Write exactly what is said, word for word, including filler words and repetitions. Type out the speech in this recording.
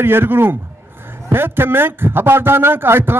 Երկրում։ Պետք է մենք հպարտանանք այդ։